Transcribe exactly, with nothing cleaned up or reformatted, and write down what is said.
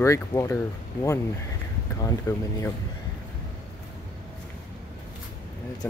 Breakwater one condominium. It's a